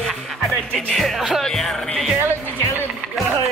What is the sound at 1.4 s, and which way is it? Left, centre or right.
Speech, centre.